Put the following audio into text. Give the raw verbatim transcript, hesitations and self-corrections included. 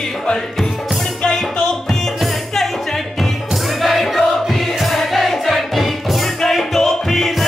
पलटी। उड़ गई टोपी रह गई चड्डी, उड़ गई टोपी रह गई चड्डी, उड़ गई टोपी।